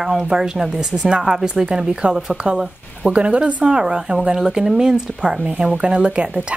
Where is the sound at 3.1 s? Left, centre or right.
Right.